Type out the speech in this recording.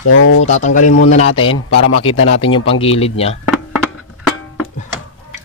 So tatanggalin muna natin para makita natin yung panggilid niya.